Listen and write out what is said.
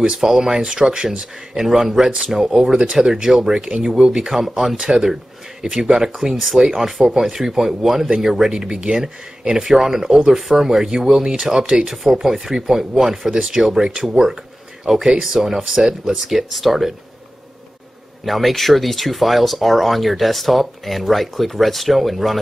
Is follow my instructions and run Redsn0w over the tethered jailbreak, and you will become untethered. If you've got a clean slate on 4.3.1, then you're ready to begin. And if you're on an older firmware, you will need to update to 4.3.1 for this jailbreak to work. Okay, so enough said, let's get started. Now make sure these two files are on your desktop and right-click Redsn0w and run